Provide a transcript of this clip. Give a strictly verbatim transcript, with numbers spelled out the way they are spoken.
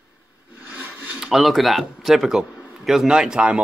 And look at that, typical. It goes nighttime.